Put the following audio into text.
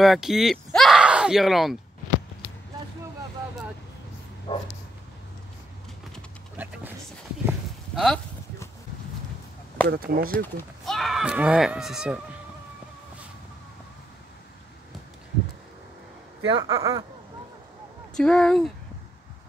Slovaquie, Irlande. Hein? Quoi, t'as trop mangé ou quoi? Ouais, c'est ça. Fais 1, 1, 1. Tu vas où?